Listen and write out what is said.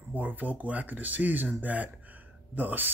More vocal after the season that the